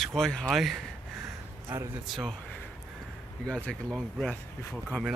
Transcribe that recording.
It's quite high out of it, so you gotta take a long breath before coming.